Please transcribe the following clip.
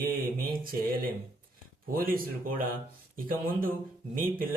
ఏమీ చేయలేం. పోలీసులు కూడా ఇక ముందు మీ పిల్లల.